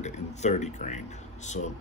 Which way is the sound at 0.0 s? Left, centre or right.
Left.